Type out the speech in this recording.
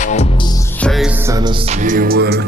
Chase Tennessee with a